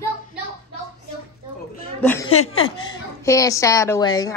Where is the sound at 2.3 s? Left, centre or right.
Left.